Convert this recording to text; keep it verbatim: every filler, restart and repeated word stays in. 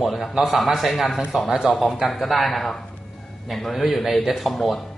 Mode นะครับ เราสามารถใช้งานทั้งสองหน้าจอพร้อมกันก็ได้นะครับ อย่างตอนนี้เราอยู่ใน Desktop Mode.